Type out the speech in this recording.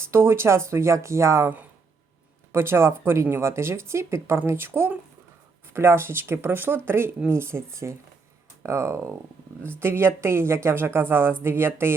З того часу, як я почала вкорінювати живці під парничком в пляшечки, пройшло 3 місяці. З 9, як я вже казала, з 9.